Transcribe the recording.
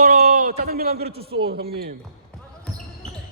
짜장면 한 그릇 줬어 형님.